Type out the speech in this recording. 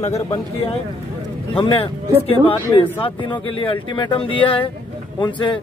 नगर बंद किया है। हमने इसके बाद में 7 दिनों के लिए अल्टीमेटम दिया है उनसे।